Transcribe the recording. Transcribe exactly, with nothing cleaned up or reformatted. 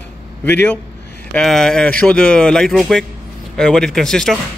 Video. Uh, uh, show the light real quick, uh, what it consists of.